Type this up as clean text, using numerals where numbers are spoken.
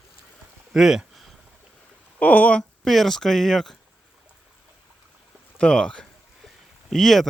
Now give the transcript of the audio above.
Ого, пирскає як. Так. Є.